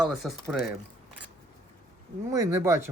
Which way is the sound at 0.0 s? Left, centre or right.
Centre.